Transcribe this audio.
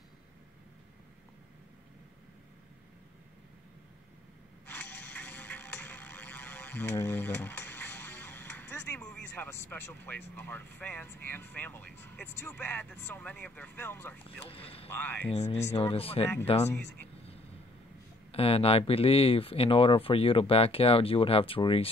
There you go. Disney movies have a special place in the heart of fans and families. It's too bad that so many of their films are filled with lies, There you go, historical just hit done. inaccuracies, And I believe in order for you to back out, you would have to